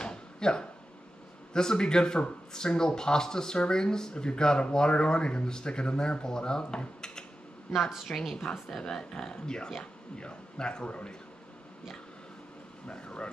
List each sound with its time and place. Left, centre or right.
0.0 s a sound: left
1.5 s speech: centre
7.9 s a woman's voice: centre; by 11.1 s left
12.8 s speech: left